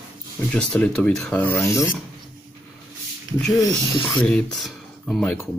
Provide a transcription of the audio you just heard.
Just a little bit higher angle, just to create a micro.